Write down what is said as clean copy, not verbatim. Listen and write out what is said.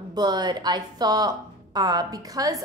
But I thought because